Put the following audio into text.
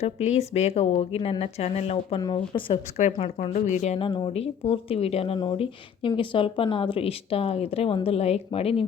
Please ಬೇಗ ಹೋಗಿ ನನ್ನ ಚಾನೆಲ್ನ ಓಪನ್ ಮಾಡಿಬಿಟ್ಟು ಸಬ್ಸ್ಕ್ರೈಬ್ ಮಾಡಿಕೊಂಡು ವೀಡಿಯೋನ ನೋಡಿ, ಪೂರ್ತಿ ವೀಡಿಯೋನ ನೋಡಿ. ನಿಮಗೆ ಸ್ವಲ್ಪನಾದರೂ ಇಷ್ಟ ಆಗಿದ್ದರೆ ಒಂದು ಲೈಕ್ ಮಾಡಿ. ನಿಮ್ಮ.